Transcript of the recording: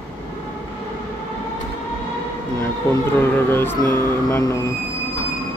Ya, control ra guys ni Manong.